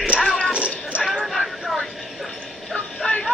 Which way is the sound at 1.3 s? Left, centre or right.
Centre.